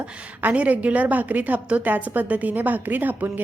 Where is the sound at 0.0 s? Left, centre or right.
Right.